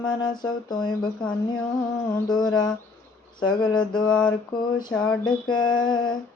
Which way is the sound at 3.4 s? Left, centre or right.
Centre.